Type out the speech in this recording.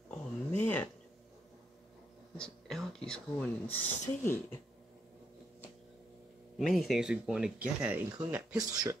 Oh man, this algae's going insane. Many things are going to get at it, including that pistol shrimp.